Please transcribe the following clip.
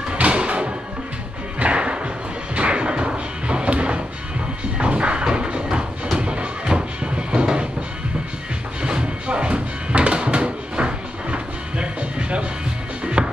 Nope.